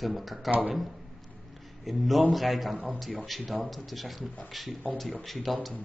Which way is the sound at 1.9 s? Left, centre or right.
Centre.